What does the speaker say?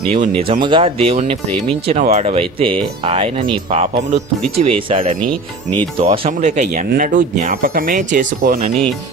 నీవు నిజముగా దేవుణ్ణి ప్రేమించిన వాడవైతే ఆయన నీ పాపములు తుడిచివేశాడని, నీ దోషములు ఇక ఎన్నడూ జ్ఞాపకమే చేసుకోనని.